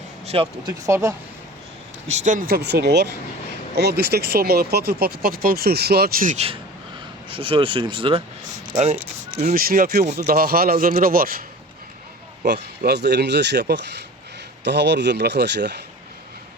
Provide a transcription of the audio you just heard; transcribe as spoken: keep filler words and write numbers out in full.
Şey yaptım. Öteki farda içten de tabii solma var. Ama dıştaki solmalar patır patır patır patır şu an çizik. Şu şöyle söyleyeyim sizlere. Yani ürün işini yapıyor burada. Daha hala üzerinde de var. Bak biraz da elimize şey yapak. Daha var üzerinde arkadaş ya.